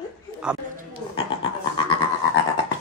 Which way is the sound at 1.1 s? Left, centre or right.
Centre.